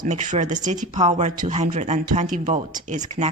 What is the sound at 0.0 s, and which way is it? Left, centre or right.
Speech, right.